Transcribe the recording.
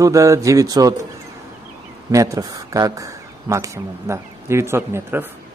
Отсюда 900 метров как максимум, да, 900 метров.